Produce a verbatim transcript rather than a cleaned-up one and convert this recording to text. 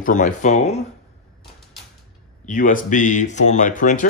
For my phone, U S B for my printer.